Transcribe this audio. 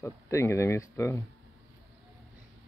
Sotting kita mister.